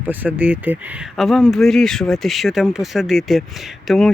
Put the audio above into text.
Посадити, а вам вирішувати, що там посадити. Тому